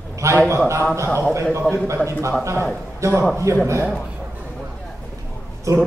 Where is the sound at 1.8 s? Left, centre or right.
Right.